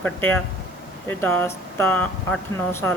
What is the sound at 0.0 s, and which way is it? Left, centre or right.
Speech, centre.